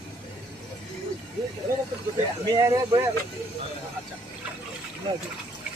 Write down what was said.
మీ area.